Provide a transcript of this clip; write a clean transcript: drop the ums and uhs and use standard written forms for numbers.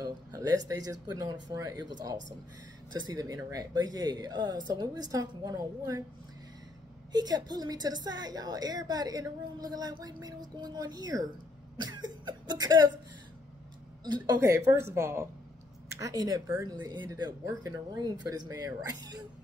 Unless they just putting on the front, it was awesome to see them interact. But yeah, so when we was talking one-on-one, he kept pulling me to the side, y'all. Everybody in the room looking like, wait a minute, what's going on here? Because, okay, first of all, I inadvertently ended up working the room for this man, right?